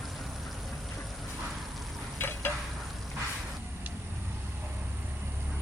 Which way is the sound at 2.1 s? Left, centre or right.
Left.